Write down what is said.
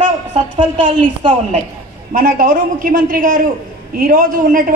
సత్ఫలితాలను ఇస్తూ ఉన్నాయి. మన గౌరవ ముఖ్యమంత్రి గారు ఈరోజు ఉన్నటువంటి